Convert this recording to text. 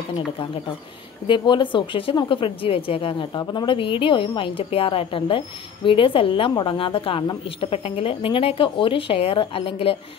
തന്നെ എടുക്കാം കേട്ടോ. ഇതേപോലെ സൂക്ഷിച്ച് നമുക്ക് ഫ്രിഡ്ജിൽ വെച്ചേക്കാം കേട്ടോ. അപ്പോൾ നമ്മുടെ വീഡിയോയും വൈൻഡപ്പ് ചെയ്യാറായിട്ടുണ്ട്. വീഡിയോസ് എല്ലാം മുടങ്ങാതെ കാണണം. ഇഷ്ടപ്പെട്ടെങ്കിൽ നിങ്ങളുടെയൊക്കെ ഒരു ഷെയർ അല്ലെങ്കിൽ